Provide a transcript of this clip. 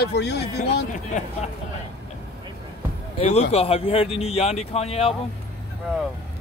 For you if you want. Hey Luca, have you heard the new Yandhi Kanye album? Bro.